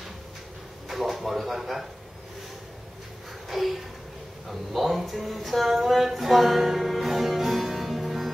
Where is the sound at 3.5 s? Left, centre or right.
Centre.